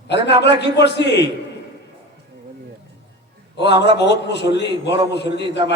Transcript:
আরে না, আমরা কি করছি? ও আমরা বহুত মুসল্লি, বড় মুসল্লি।